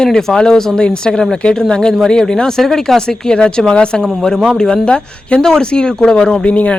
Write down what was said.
என்னுடைய ஃபாலோவர்ஸ் வந்து இன்ஸ்டாகிராமில் கேட்டிருந்தாங்க, இது மாதிரி அப்படின்னா சிறகடிக்க ஆசைக்கு ஏதாச்சும் மகாசங்கமம் வருமா, அப்படி வந்தால் எந்த ஒரு சீரியல் கூட வரும் அப்படின்னு நீங்கள்.